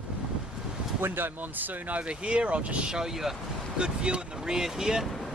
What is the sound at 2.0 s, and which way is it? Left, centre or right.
Speech, right.